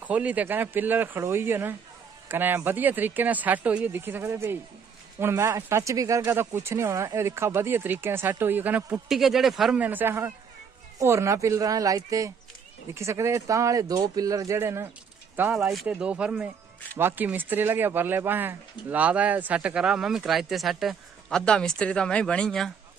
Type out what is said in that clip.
खोली ते कन्नै पिल्लर खड़ोई गे न, कन्नै बधिया तरीके नै सैट्ट होई गे। दिक्खी सकदे भई, हून में टच बी करगा तां कुछ निं होना। एह् दिक्खा, बधिया तरीके नै सैट्ट होई गे। कन्नै पुट्टी के जेह्ड़े फर्मे न, सै हां होरना पिल्लरां लाई दित्ते। दिक्खी सकदे, तां आह्ले दो पिल्लर जेह्ड़े न, तां लाई दित्ते दो फर्मे। बाकी मिस्त्री लग्गेआ परले पासै ला दा ऐ, सैट्ट करा, में बी कराई दित्ते सैट्ट। अद्धा मिस्त्री तां में बी बनी गेआ।